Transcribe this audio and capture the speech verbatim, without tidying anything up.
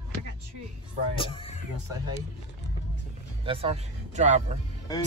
I got tricks. Brian, you gonna say hey? That's our driver.